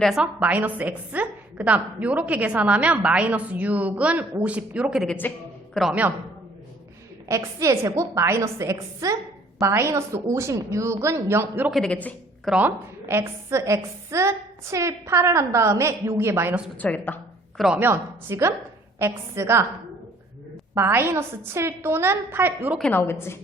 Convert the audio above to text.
그래서 마이너스 x, 그 다음 요렇게 계산하면 마이너스 6은 50 요렇게 되겠지? 그러면 x의 제곱 마이너스 x 마이너스 56은 0 요렇게 되겠지? 그럼 x, x, 7, 8을 한 다음에 여기에 마이너스 붙여야겠다. 그러면 지금 x가 마이너스 7 또는 8 요렇게 나오겠지.